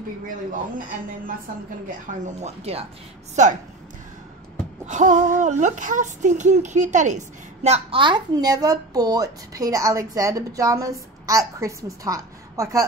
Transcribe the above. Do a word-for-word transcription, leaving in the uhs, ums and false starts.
Be really long, and then my son's gonna get home and want dinner. So, oh, look how stinking cute that is. Now, I've never bought Peter Alexander pajamas at Christmas time. Like, I